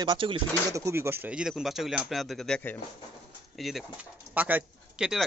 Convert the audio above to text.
বাচ্চাগুলি feeding করতে খুবই কষ্ট। এই যে দেখুন বাচ্চাগুলি আপনাদেরকে দেখাই আমি, এই যে দেখুন পাখায় কেটে রাখ।